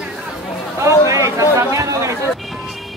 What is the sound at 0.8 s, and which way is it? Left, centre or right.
Speech, right.